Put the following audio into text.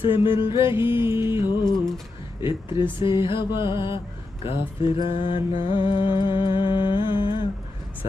से मिल रही हो इत्र से हवा काफिराना।